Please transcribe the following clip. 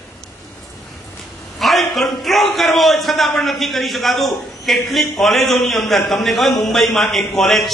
આઈ control કરવો હોય છતાં પણ નથી કરી શકાતું. કેટલીક કોલેજોની અંદર, તમને કહો, મુંબઈમાં એક કોલેજ.